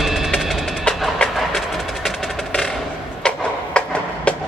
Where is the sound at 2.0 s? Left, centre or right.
Centre.